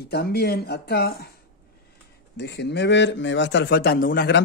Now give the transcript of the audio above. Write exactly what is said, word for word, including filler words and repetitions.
Y también acá, déjenme ver, me va a estar faltando unas gran